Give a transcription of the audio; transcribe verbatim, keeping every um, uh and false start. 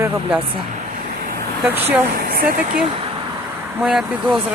Перероблятися. Так що все-таки моя підозра.